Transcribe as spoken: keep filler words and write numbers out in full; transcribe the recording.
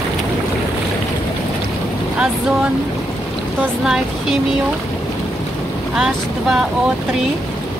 Озон, кто знает химию, H два О три.